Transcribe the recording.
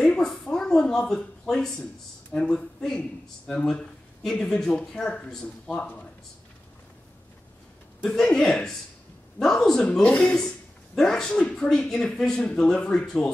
They were far more in love with places and with things than with individual characters and plot lines. The thing is, novels and movies, they're actually pretty inefficient delivery tools.